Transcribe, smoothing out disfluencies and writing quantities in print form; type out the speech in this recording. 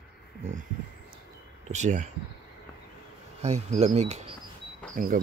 Ito siya. Ay, lamig. Ang gabi.